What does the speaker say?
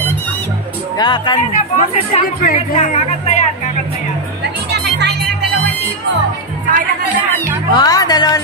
Kakan. Bakit hindi pwede? Kakanta yan, kakanta yan. Dali na, kay tayo ng 2,000. Sayang na yan. Oh, 2.